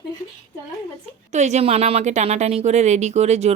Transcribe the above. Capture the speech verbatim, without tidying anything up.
চলো আমি বলছি। তো এই যে মানা আমাকে টানাটানি করে রেডি করে জোর।